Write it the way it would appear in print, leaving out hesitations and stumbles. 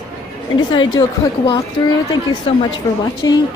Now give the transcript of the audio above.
I decided to do a quick walkthrough. Thank you so much for watching.